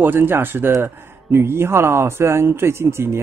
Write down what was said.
货真价实的女一号了啊。虽然最近几年。